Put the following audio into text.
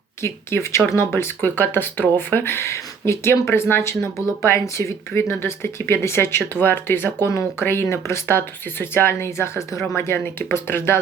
Чорнобильської катастрофи, яким призначено було пенсію відповідно до статті 54 Закону України про статус і соціальний захист громадян, які постраждали.